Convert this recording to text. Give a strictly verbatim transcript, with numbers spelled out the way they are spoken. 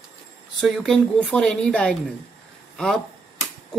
So you can go for any diagonal. आप।